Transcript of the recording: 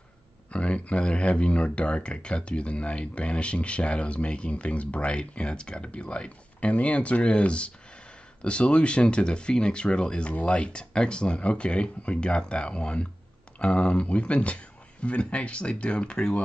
Right? Neither heavy nor dark, I cut through the night, banishing shadows, making things bright. Yeah, it's got to be light. And the answer is, the solution to the Phoenix riddle is light. Excellent. Okay, we got that one. We've been actually doing pretty well.